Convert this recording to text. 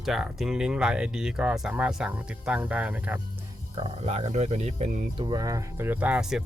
จะทิ้งลิงก์ Line ID ก็สามารถสั่งติดตั้งได้นะครับ ก็ลากันด้วยตัวนี้เป็นตัว Toyota.